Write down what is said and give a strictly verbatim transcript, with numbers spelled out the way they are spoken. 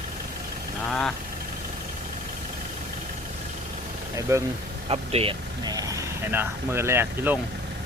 นะ ให้เบิ่งอัปเดตเนี่ยเห็นนะมือแรกที่ลง